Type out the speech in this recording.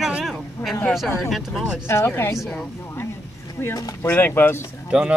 Don't know. And here's our entomologist here, Oh, okay. So. What do you think, Buzz? Don't know.